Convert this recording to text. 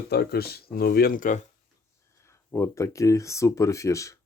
Також новинка. От такий суперфіш.